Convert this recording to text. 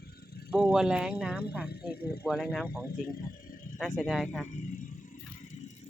บัวแล้งน้ำค่ะ นี่คือบัวแล้งน้ำของจริงค่ะ น่าเสียดายค่ะ